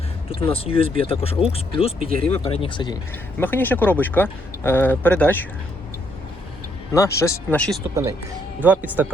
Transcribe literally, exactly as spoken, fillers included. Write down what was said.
Тут у нас U S B, а також A U X, плюс підігріви передніх сидінь. Механічна коробочка е, передач на шість, на шість ступеней. Два підстаканника.